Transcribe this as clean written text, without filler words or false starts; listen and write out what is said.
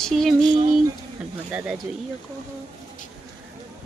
છીએ મી. હનુમાન દાદા જોઈ શકો.